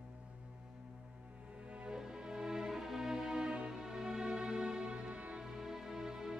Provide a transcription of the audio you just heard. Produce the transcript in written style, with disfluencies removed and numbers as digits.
(no speech)